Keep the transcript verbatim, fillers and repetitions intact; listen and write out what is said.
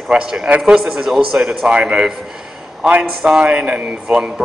Question. And of course, this is also the time of Einstein and von.